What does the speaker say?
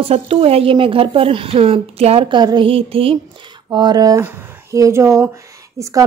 सत्तू है ये मैं घर पर तैयार कर रही थी और ये जो इसका।